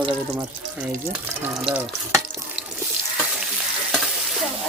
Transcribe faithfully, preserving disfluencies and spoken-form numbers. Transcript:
যাবে তোমার। এই যে, হ্যাঁ দাও।